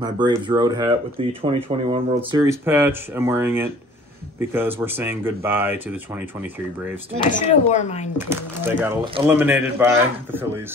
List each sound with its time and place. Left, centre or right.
0.0 s speech: centre
7.2 s speech: left
8.2 s a man's voice: centre